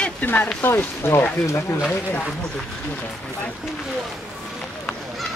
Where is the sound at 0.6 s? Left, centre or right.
Left.